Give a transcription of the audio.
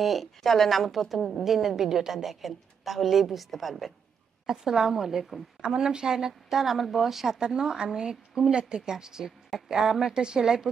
চলেন আমার প্রথম দিনের ভিডিওটা দেখেন, তাহলেই বুঝতে পারবেন। আসসালামু আলাইকুম, আমার নাম শাহিন আক্তার, আমার বয়স 57, আমি কুমিল্লা থেকে আসছি। আমার একটা সেলাই।